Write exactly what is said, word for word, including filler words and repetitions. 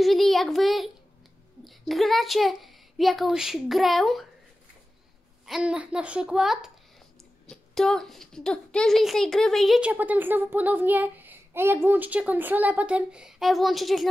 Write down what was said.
Jeżeli jak wy gracie w jakąś grę, na, na przykład, to, to, to jeżeli z tej gry wyjdziecie, a potem znowu ponownie, jak włączycie konsolę, a potem włączycie znowu.